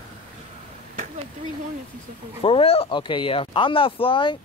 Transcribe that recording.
There's like 3 hornets and stuff like that. For real? Okay, yeah. I'm not flying.